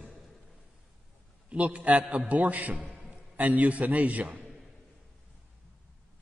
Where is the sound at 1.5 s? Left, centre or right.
Right.